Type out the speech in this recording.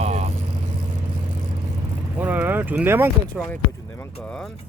오늘 준내만권 출항했고, 준내만권.